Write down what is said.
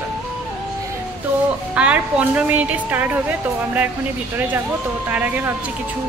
তো আর 15 মিনিটে স্টার্ট হবে, তো আমরা এখনই ভিতরে যাব। তো তার আগে ভাবছি কিছু